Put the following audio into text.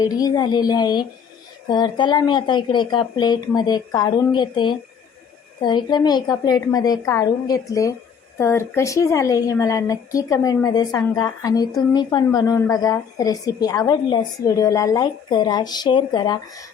Ready झालेले आहे. तर त्याला मी आता इकडे एका प्लेटमध्ये काढून घेते. तर इकडे मी एका प्लेटमध्ये काढून घेतले. तर कशी झाले हे मला नक्की कमेंटमध्ये सांगा आणि तुम्ही पण बनवून बघा. रेसिपी आवडल्यास व्हिडिओला लाईक करा, शेअर करा.